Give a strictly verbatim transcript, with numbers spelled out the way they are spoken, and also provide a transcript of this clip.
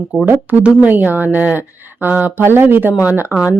கூட புதுமையான பலவிதமான ஆன்ம.